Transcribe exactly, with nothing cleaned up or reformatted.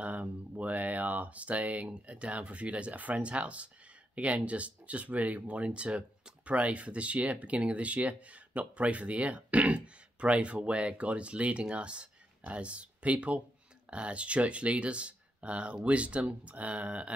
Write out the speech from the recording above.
Um, we are staying down for a few days at a friend's house. Again, just, just really wanting to pray for this year, beginning of this year, not pray for the year, pray for where God is leading us as people, as church leaders, uh, wisdom, uh,